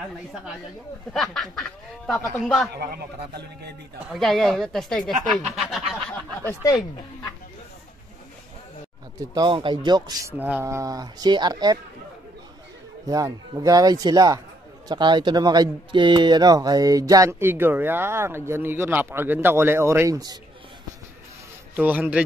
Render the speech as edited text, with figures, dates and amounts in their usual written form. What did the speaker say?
Naisa kaya nyo. Papatumba. Hawakan mo, patatalunin kayo dito. Okay, testing, testing. Testing. At ito ang kay Jokes na CRF. Yan, magra-ride sila. Tsaka ito naman kay John Igor. Yan, kay John Igor, napakaganda, kulay orange. 200.